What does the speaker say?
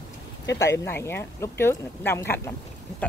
Cái tiệm này á, lúc trước cũng đông khách lắm.